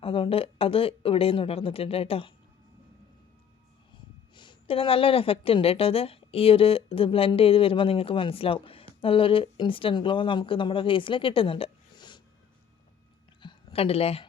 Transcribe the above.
അതുകൊണ്ട് അത് ഇവിടെയും തുടർന്നിട്ടുണ്ട് കേട്ടോ. പിന്നെ നല്ലൊരു എഫക്റ്റ് ഉണ്ട് കേട്ടോ. അത് ഈ ഒരു ഇത് ബ്ലെൻഡ് ചെയ്ത് വരുമ്പോൾ നിങ്ങൾക്ക് മനസ്സിലാവും, നല്ലൊരു ഇൻസ്റ്റൻറ്റ് ഗ്ലോ നമുക്ക് നമ്മുടെ ഫേസിൽ കിട്ടുന്നുണ്ട്. കണ്ടില്ലേ?